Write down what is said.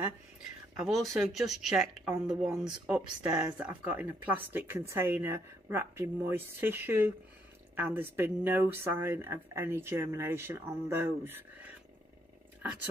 I've also just checked on the ones upstairs that I've got in a plastic container wrapped in moist tissue, and there's been no sign of any germination on those at